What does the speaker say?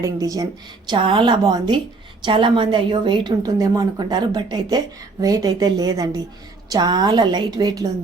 Design చాలా బాగుంది. చాలామంది అయ్యో వెయిట్ ఉంటుందేమో అనుకుంటారు, బట్ అయితే వెయిట్ అయితే లేదండి, చాలా లైట్ వెయిట్లో ఉంది.